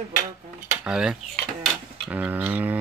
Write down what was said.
Broken. Are they? Yeah.